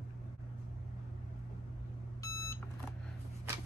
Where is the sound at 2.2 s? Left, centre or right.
Centre.